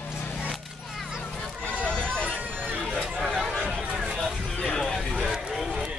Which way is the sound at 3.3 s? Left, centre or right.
Centre.